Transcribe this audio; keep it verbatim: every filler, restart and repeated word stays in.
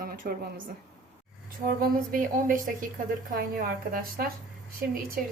Çorbamızı. Çorbamız bir on beş dakikadır kaynıyor arkadaşlar. Şimdi içerisine